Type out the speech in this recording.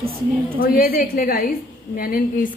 और ये देख ले गाइस, मैंने इस।